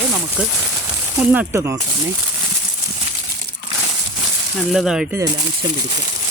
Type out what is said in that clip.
നമുക്ക് ഒന്ന് നട്ട് നോക്കാമേ. നല്ലതായിട്ട് ജലാംശം പിടിക്കാം.